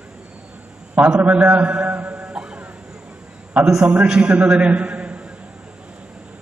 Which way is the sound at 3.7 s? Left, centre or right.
Centre.